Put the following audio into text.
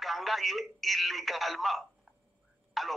Bakanga ye illégalement. Alors.